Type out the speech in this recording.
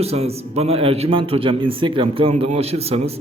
Bana Ercüment Hocam Instagram kanalından ulaşırsanız.